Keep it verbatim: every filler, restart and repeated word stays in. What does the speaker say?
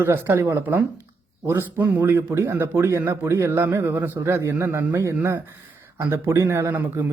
ரஸ்தாளி வாழைப்பழம், ஒரு ஸ்பூன் மூலிகை பொடி. அந்த பொடி என்ன பொடி எல்லாமே விவரம் சொல்கிறேன். அது என்ன நன்மை, என்ன அந்த பொடினால நமக்கு.